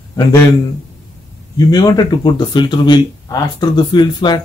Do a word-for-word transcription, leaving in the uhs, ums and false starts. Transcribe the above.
And then you may wanted to put the filter wheel after the field flat.